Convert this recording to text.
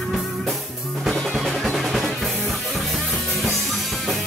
(no speech)